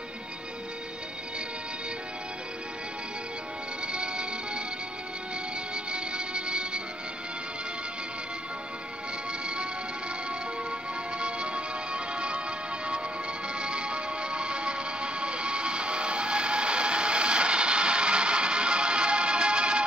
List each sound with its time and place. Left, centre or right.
3.8 s music: right
5.9 s music: right
11.1 s music: right